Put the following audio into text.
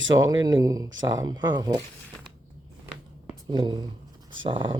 2นี่1356 13